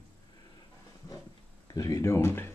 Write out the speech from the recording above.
Because if you don't,